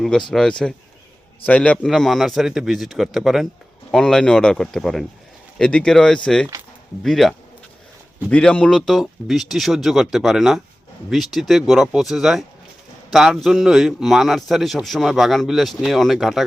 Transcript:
গাছ রয়েছে। চাইলে আপনারা মা নার্সারিতে ভিজিট করতে পারেন, অনলাইনে অর্ডার করতে পারেন। এদিকে রয়েছে বিরা। বিরা মূলত বৃষ্টি সহ্য করতে পারে না, বৃষ্টিতে গোড়া পচে যায়। তার জন্যই মা নার্সারি সবসময় বাগান বিলাস নিয়ে অনেক ঘাটা।